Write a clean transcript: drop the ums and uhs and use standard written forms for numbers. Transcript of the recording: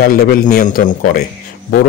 Level নিয়ন্ত্রণ করে।